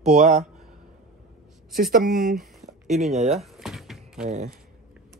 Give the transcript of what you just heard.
Boa sistem ininya ya. Nih.